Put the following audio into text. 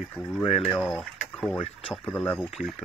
People really are koi top of the level keepers.